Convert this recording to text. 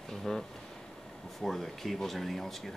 Before the cables and everything else get